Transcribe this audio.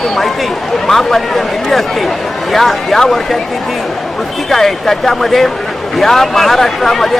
माहिती महापालिकेने दिली असते. या या वर्षाची जी पुस्तिका आहे, त्याच्यामध्ये या महाराष्ट्रामध्ये.